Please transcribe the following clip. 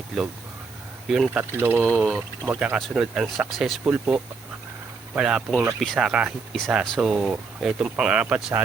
Itlog. Yung tatlong magkakasunod, unsuccessful po. Wala pong napisa kahit isa. So, itong pang-apat sa